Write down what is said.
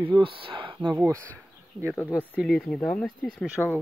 Привез навоз где-то 20-летней давности, смешал.